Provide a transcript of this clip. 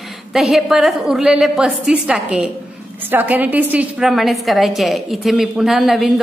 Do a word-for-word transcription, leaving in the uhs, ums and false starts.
तर हे परत उरलेले पस्तीस टाके स्टॉकॅनिटी स्टिच प्रमाणेच करायचे आहे. इथे मी पुन्हा नवीन.